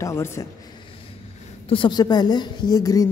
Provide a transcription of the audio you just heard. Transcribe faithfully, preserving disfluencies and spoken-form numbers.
Towers है। तो सबसे पहले ये ग्रीन।